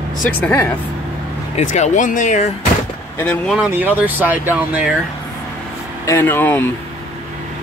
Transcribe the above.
6.5. And it's got one there, and then one on the other side down there. And